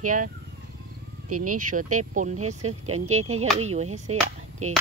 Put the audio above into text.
Thiab tim ni Suav tej pus thiab xwb, cov ncej thiab yog wb yuav thiab xwb yom. Ces.